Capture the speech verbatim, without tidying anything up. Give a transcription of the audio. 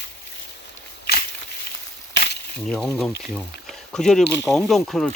이 엉겅퀴요. 그 전에 보니까 엉겅퀴를.